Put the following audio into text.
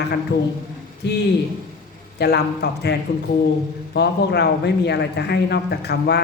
คันทุงที่ จะรำตอบแทนคุณครู เพราะพวกเราไม่มีอะไรจะให้นอกจากคำว่า